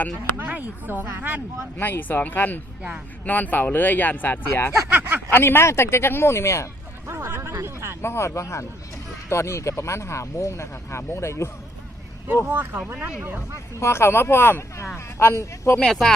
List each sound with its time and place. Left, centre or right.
0.3 s speech: right
1.8 s speech: left
4.9 s speech: right
5.3 s speech: left
7.1 s a sound: right
8.0 s speech: left
12.5 s speech: right
13.7 s speech: left
15.8 s speech: centre